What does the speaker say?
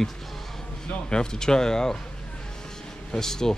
You have to try it out. Pesto.